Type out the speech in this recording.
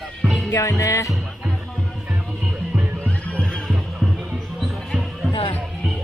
You can go in there.